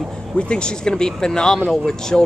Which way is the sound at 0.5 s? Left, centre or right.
Centre.